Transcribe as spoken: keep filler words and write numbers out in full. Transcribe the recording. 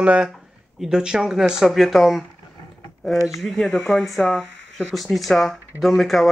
I dociągnę sobie tą dźwignię do końca, przepustnica domykała.